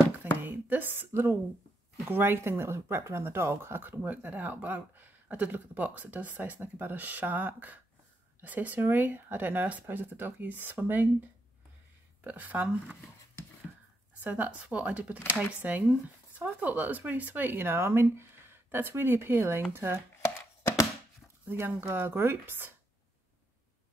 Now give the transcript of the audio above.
thingy. This little grey thing that was wrapped around the dog, I couldn't work that out, but I did look at the box. It does say something about a shark accessory. I don't know, I suppose if the doggy's swimming, bit of fun. So that's what I did with the casing. So I thought that was really sweet, you know. I mean, that's really appealing to the younger groups.